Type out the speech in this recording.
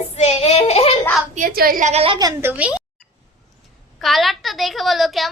লাভ দিয়ে চল লাগালা কেন তুমি? কালারটা দেখে বলো কেমন।